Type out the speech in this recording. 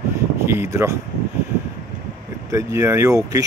hídra. Itt egy ilyen jó kis